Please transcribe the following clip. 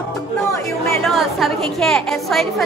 Não, e o melhor, sabe o que que é? É só ele fazer.